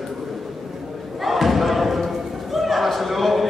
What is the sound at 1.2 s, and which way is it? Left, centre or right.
Crowd, centre.